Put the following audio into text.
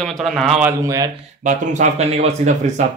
तो मैं थोड़ा नहा वहा लूंगा यार, बाथरूम साफ करने के बाद सीधा फ्रिज साफ।